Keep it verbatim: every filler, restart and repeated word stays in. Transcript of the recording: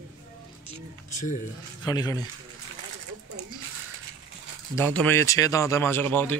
छः। खड़ी खड़ी दांतों में ये छः दांत है माशाल्लाह, बहुत ही।